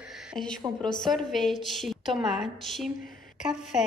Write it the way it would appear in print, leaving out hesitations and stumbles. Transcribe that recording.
A gente comprou sorvete, tomate, café.